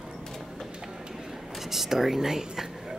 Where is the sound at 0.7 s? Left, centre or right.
Right.